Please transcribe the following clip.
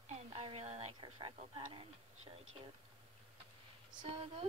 And I really like her freckle pattern. It's really cute. So those